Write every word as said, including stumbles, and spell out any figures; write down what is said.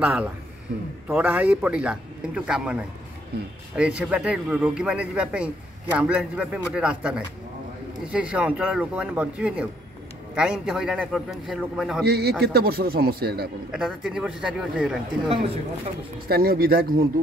ହେଲା, ତଡ଼ା ହେଇକି ପଡ଼ିଲା, କିନ୍ତୁ କାମ ନାହିଁ। ସେ ବାଟେ ରୋଗୀମାନେ ଯିବା ପାଇଁ କି ଆମ୍ବୁଲାନ୍ସ ଯିବା ପାଇଁ ଗୋଟେ ରାସ୍ତା ନାହିଁ। ସେ ସେ ଅଞ୍ଚଳ ଲୋକମାନେ ବଞ୍ଚିବେନି ଆଉ। କାହିଁ ଏମିତି ହଇରାଣ କରୁଛନ୍ତି ସେ ଲୋକମାନେ? ଇଏ କେତେ ବର୍ଷର ସମସ୍ୟା ଏଇଟା ଆପଣଙ୍କର? ଏଟା ତ ତିନି ବର୍ଷ ଚାରି ବର୍ଷ ହେଇଗଲାଣି, ତିନି ବର୍ଷ। ସ୍ଥାନୀୟ ବିଧାୟକ ହୁଅନ୍ତୁ।